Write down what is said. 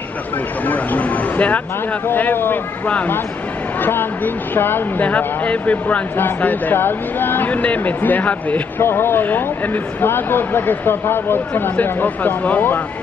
They actually have every brand. They have every brand inside there. You name it, they have it. And it's 40% off as well. But